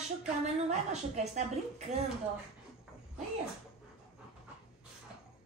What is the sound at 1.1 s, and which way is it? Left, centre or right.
Speech, right.